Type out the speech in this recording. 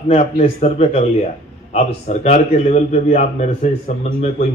आपने अपने स्तर पे कर लिया, अब सरकार के लेवल पे भी आप मेरे से इस संबंध में कोई।